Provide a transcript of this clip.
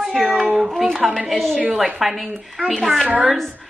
To become an issue, like finding meat in the stores.